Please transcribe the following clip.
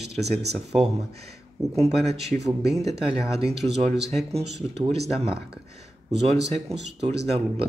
Trazer dessa forma o comparativo bem detalhado entre os óleos reconstrutores da marca. Os óleos reconstrutores da Lula.